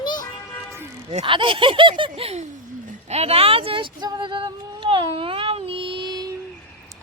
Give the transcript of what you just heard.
আরে রাজ।